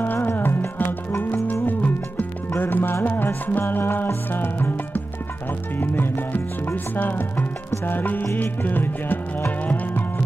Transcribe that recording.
Aku bermalas-malasan, tapi memang susah cari kerjaan.